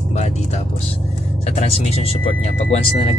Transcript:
body, tapos sa transmission support niya. Pag once na nag